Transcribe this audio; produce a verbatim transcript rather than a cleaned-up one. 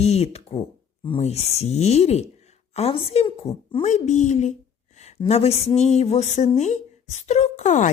Влітку ми сірі, а взимку ми білі. Навесні й восени строкаті.